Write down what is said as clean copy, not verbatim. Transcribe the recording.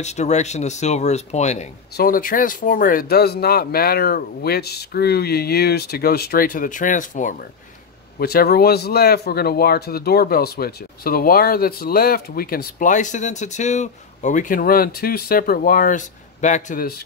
Which direction the silver is pointing. So on the transformer, it does not matter which screw you use to go straight to the transformer. Whichever one's left, we're going to wire to the doorbell switches. So the wire that's left, we can splice it into two, or we can run two separate wires back to this.